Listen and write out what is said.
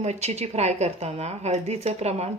मच्छीची फ्राय करताना हळदीचं प्रमाण.